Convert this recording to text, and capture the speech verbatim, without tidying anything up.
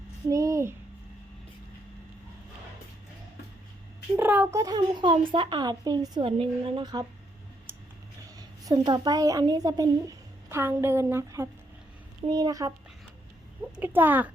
นี่ เราก็ทำความสะอาดไปส่วนหนึ่งแล้วนะครับ ส่วนต่อไปอันนี้จะเป็นทางเดินนะครับ นี่นะครับ จาก